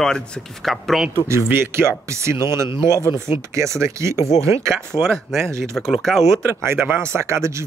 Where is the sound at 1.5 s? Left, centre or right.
Right.